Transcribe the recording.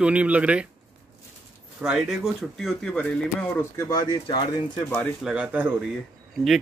क्यों नहीं लग रहे? फ्राइडे को छुट्टी होती है बरेली में और उसके बाद ये 4 दिन से बारिश लगातार हो रही है। ये।